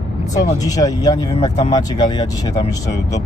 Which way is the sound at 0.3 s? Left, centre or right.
Centre.